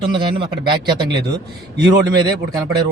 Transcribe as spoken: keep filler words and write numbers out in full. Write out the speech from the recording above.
ఉంది కానీ అక్కడ బ్యాక్ చేతం లేదు. ఈ రోడ్డు మీదే ఇప్పుడు కనపడే.